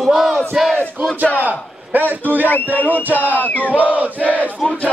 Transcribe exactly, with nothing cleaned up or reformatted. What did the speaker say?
Voz se escucha. Estudiante lucha, tu voz se escucha.